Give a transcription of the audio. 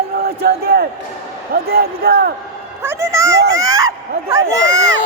Hadi. Hadi bir daha. Hadi Naile. Hadi. Hadi.